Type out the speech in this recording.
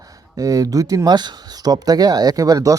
2-3 মাস stop থাকে, একেবারে 10।